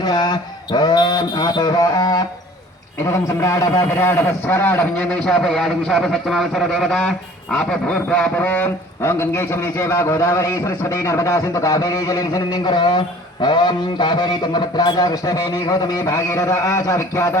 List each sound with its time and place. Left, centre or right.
0.0 s speech: left
3.0 s a man's voice: left
9.0 s a man's voice: left